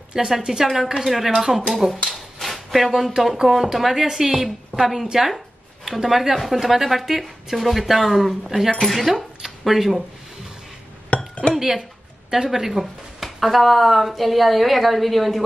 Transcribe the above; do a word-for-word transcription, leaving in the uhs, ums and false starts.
La salchicha blanca se lo rebaja un poco. Pero con, to- con tomate así para pinchar, con tomate, con tomate aparte, seguro que está así al completo. Buenísimo. Un diez. Está súper rico. Acaba el día de hoy, acaba el vídeo veinticuatro.